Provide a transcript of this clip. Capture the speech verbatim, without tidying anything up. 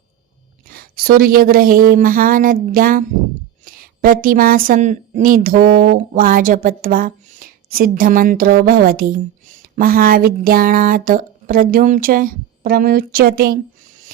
सूर्यग्रहे महानद्या प्रतिमासन्निधौ वा जपत्वा सिद्धमन्त्रो भवति. महाविद्याणात् प्रद्युम्च प्रमुच्यते.